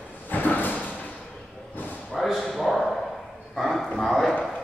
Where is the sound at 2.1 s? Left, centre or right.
Centre.